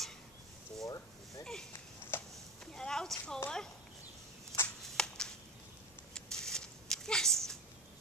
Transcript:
4, okay. Yeah, that was 4. Yes.